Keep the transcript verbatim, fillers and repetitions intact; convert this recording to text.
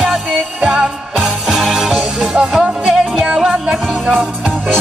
Rady dam. Kiedy ochotę miałam na kino.